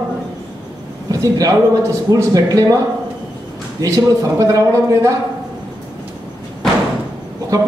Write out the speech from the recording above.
ప్రతి గ్రామంలో మంచి స్కూల్స్ పెట్టలేమా? దేశంలో సంపద రావడం లేదా? ఒకప్పుడు.